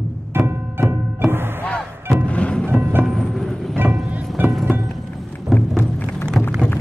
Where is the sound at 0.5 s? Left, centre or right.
Right.